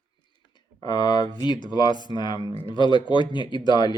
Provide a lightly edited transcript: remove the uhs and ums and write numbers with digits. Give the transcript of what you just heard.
Від, власне, Великодня і далі.